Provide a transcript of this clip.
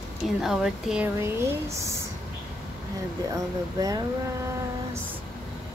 In our terrace, we have the aloe veras.